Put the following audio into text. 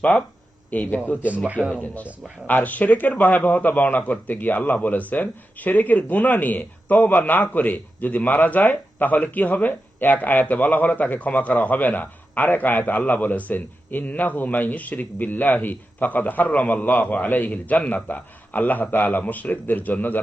পাপ এই ব্যক্তিও তেমনি কি হয়ে যাচ্ছে। আর শিরকের ভয়াবহতা বর্ণনা করতে গিয়ে আল্লাহ বলেছেন, শিরকের গুনাহ নিয়ে তওবা না করে যদি মারা যায় তাহলে কি হবে? এক আয়াতে বলা হলো তাকে ক্ষমা করা হবে না। আরেক আয়াতে আল্লাহ বলেছেন, ইন্নাহু মান ইউশরিক বিল্লাহি ফাকাদ হাররামাল্লাহু আলাইহিল জান্নাতা। আল্লাহ তাআলা মুশরিকদের জন্য যারা